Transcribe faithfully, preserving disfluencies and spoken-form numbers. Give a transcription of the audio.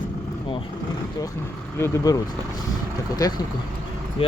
О, ну, трохи люди беруть таку техніку.